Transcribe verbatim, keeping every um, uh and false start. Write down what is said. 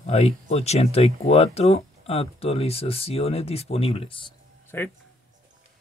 Hay ochenta y cuatro actualizaciones disponibles, ¿sí?